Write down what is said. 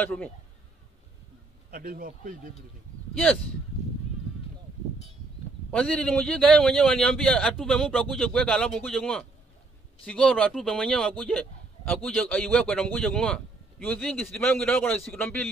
To me. And you have paid everything. Yes. Waziri ni mjinga, yeye mwenyewe aniambia atume mtu akuje kuweka alafu kuje ng'oa. Sigoro atume mwenyewe akuje iwekwe na mkuje kung'oa. You think stima yangu inawekwa na siku 2?